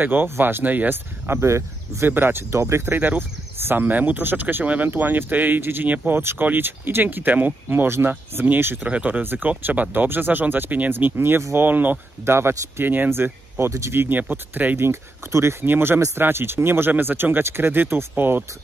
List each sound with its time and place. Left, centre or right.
0.0 s speech: right
3.0 s speech: right
12.3 s speech: right
14.3 s speech: right
14.8 s speech: right